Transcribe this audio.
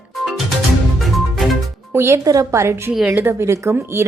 உயர்தர பரீட்சை எழுதவிருக்கும்.